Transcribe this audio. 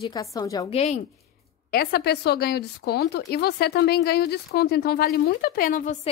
Indicação de alguém, essa pessoa ganha o desconto e você também ganha o desconto. Então, vale muito a pena você.